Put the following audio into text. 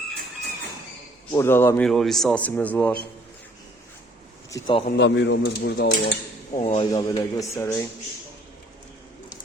Burada da Miro risasımız var. İki takım da Miro'muz burada var. Onları da böyle göstereyim.